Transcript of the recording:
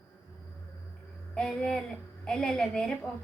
El ele verip.